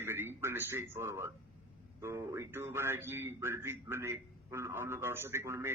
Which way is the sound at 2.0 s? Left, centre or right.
Centre.